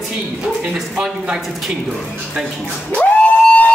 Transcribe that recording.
In this ununited kingdom. Thank you.